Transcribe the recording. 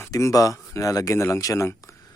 Timba, nilalagyan na lang siya ng